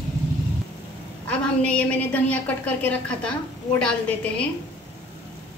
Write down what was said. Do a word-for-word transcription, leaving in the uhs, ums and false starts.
अब हमने ये मैंने धनिया कट करके रखा था, वो डाल देते हैं।